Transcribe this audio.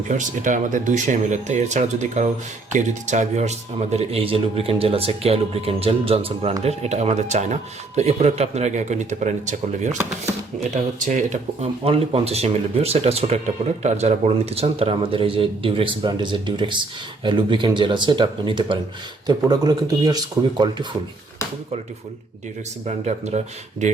Viewers, এটা আমাদের 200 ml এর। এছাড়া যদি কেউ যদি চায় ভিউয়ার্স, আমাদের এই যে লুব্রিকেন্ট জেল আছে, কেয়া লুব্রিকেন্ট জেল জনসন ব্র্যান্ডের, এটা আমাদের চায় না। তো এই প্রোডাক্টটা আপনারা আগে আগে নিতে পারেন ইচ্ছা করলে ভিউয়ার্স। এটা অনলি 50 ml viewers, এটা ছোটো একটা প্রোডাক্ট। আর যারা বড় নিতে চান তারা আমাদের এই যে ডিউরেক্স ব্র্যান্ডের যে ডিউরেক্স লুব্রিকেন্ট জেল আছে, এটা আপনি নিতে পারেন। তো প্রোডাক্টগুলো কিন্তু ভিউয়ার্স খুবই কোয়ালিটিফুল, খুবই কোয়ালিটিফুল। ডিউরেক্স ব্র্যান্ডে আপনারা।